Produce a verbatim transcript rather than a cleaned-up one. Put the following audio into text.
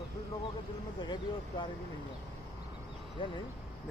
फिर लोगों के दिल में जगह भी और प्यार भी नहीं है, या नहीं?